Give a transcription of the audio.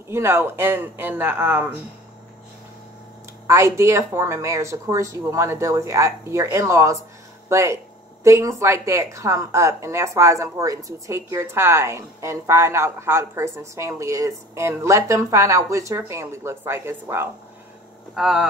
You know, in the idea of forming marriage, of course, you would want to deal with your in-laws, but things like that come up, and that's why it's important to take your time and find out how the person's family is and let them find out what your family looks like as well.